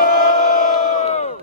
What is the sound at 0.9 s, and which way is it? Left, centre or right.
Crowd, left.